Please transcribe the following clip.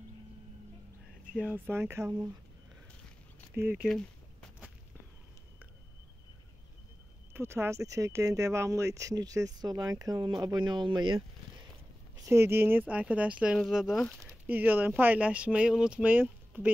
Evet, yazdan kalma bir gün. Bu tarz içeriklerin devamlı için ücretsiz olan kanalıma abone olmayı, sevdiğiniz arkadaşlarınızla da videolarımı paylaşmayı unutmayın. Bu